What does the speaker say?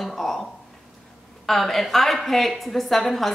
All. And I picked The Seven Husbands.